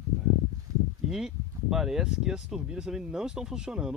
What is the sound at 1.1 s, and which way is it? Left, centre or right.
Speech, centre.